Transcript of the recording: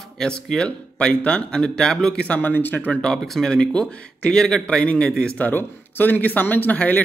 SQL, Python and ట్యాబ్లోకి సంబంధించినటువంటి topics మీద మీకు క్లియర్గా ట్రైనింగ్ అయితే ఇస్తారు. సో దీనికి సంబంధించిన హైలైట్స్.